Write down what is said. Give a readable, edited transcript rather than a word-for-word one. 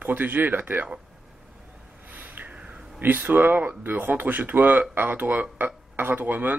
Protéger la Terre. L'histoire de Rentre chez toi, Aratoraman.